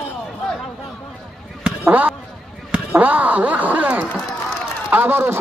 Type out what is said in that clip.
Wow, excellent. আবারও।